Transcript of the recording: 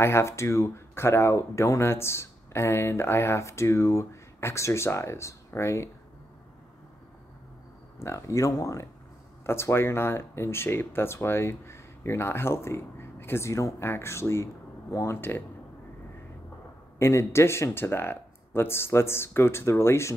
I have to cut out donuts and I have to exercise, right? No, you don't want it. That's why you're not in shape. That's why you're not healthy, because you don't actually want it. In addition to that, let's go to the relationship.